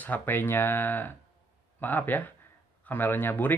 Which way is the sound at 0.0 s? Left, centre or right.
Left.